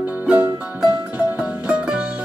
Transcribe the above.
(no speech)